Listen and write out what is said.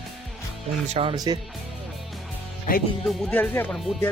ઊંચાણ છે. અહીંથી સીધું બુધેલ છે, પણ બુધેલ.